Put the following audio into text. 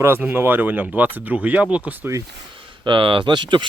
Разним наварюванням 22 яблуко стоїть. Значить,